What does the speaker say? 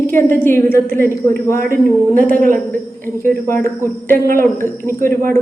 എനിക്ക് എന്റെ ജീവിതത്തിൽ എനിക്ക് ഒരുപാട് ന്യൂനതകളുണ്ട്, എനിക്കൊരുപാട് കുറ്റങ്ങളുണ്ട്, എനിക്കൊരുപാട്.